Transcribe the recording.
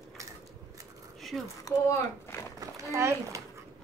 Shoot. 4, 3.